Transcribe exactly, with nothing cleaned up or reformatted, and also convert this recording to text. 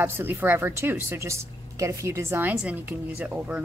Absolutely forever too. So just get a few designs and you can use it over and